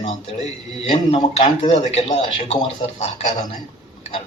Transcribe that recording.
ಅಂತೇಳಿ ಏನು ನಮಗೆ ಕಾಣ್ತಿದೆ, ಅದಕ್ಕೆಲ್ಲ ಶಿವಕುಮಾರ್ ಸರ್ ಸಹಕಾರನೇ ಕಾರಣ.